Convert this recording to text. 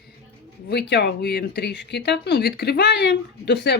Витягуємо трішки, так, ну, відкриваємо до себе.